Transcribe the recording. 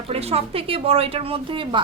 তারপরে সব থেকে বড় এটার মধ্যে।